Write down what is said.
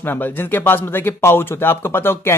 Mammal, जिनके पास मतलब कि पाउच होता है। आपको पता हो।